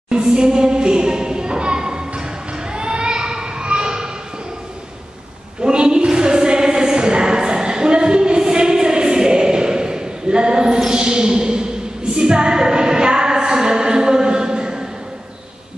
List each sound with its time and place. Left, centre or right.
0.1 s music: right
2.7 s children playing: right
5.6 s a sound: right
12.2 s music: right